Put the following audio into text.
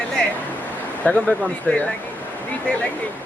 ತಗೊಬೇಕು ಅನಿಸ್ತಾ. ಡೀಟೇಲ್ ಆಗಿ.